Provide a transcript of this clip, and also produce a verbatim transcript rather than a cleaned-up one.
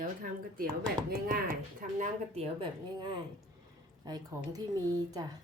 ยวทำก๋วยเตี๋ยวแบบง่ายๆทำน้ำก๋วยเตี๋ยวแบบง่ายๆใส่ของที่มีจ้ะ